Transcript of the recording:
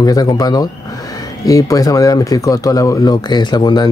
Confianza con Panol. Y pues de esa manera me explicó todo lo que es la abundancia.